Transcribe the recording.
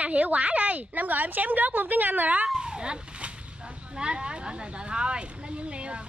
Hiệu quả đi. Năm rồi em xém rớt môn tiếng Anh rồi đó. Lên. Lên từ từ thôi. Lên những liều.